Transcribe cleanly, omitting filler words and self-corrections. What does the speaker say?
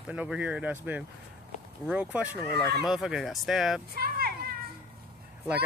Over here that's been real questionable. Like a motherfucker got stabbed. Like.